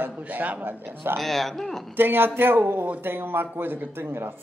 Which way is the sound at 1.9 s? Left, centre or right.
Right.